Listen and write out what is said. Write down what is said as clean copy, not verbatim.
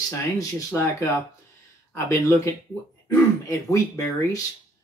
Things, just like I've been looking at wheat berries.